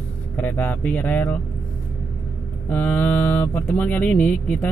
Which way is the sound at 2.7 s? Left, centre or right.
Centre.